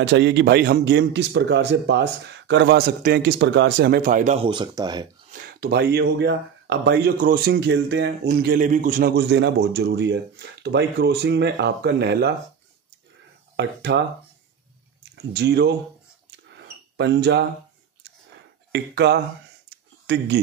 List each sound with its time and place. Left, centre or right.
0.0 s a man's voice: right; by 5.0 s centre
5.3 s speech: right
13.6 s a man's voice: right
15.1 s speech: right
16.3 s a sound: right
18.7 s speech: right
19.7 s a sound: right